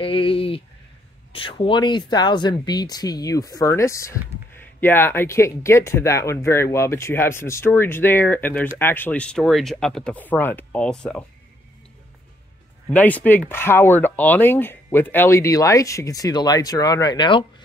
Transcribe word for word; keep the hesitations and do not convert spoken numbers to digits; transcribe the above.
A twenty thousand B T U furnace. Yeah, I can't get to that one very well, but you have some storage there, and there's actually storage up at the front also. Nice big powered awning with L E D lights. You can see the lights are on right now.